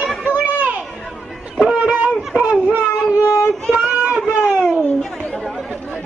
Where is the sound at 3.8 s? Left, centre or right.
Right.